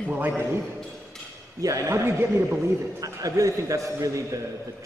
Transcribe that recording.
Will I believe it? Yeah. How do you get me to believe it? I really think that's really the